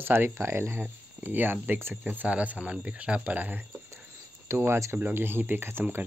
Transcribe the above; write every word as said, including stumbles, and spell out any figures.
सारी फाइल है, ये आप देख सकते हैं, सारा सामान बिखरा पड़ा है। तो आज का ब्लॉग यहीं पे ख़त्म कर।